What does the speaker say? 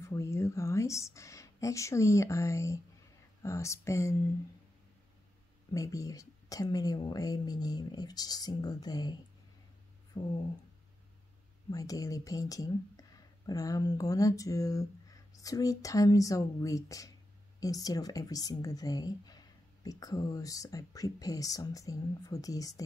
For you guys. Actually, I spend maybe 10 minutes or 8 minutes each single day for my daily painting, but I'm gonna do 3 times a week instead of every single day because I prepare something for these days.